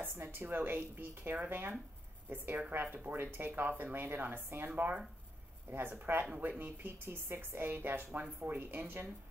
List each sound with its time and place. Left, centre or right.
0.0 s speech: right
4.6 s speech: right